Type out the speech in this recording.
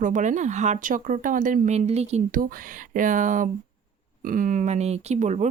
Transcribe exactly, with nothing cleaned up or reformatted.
বলে না, হার্ট চক্রটা আমাদের মেনলি কিন্তু মানে কি বলবো।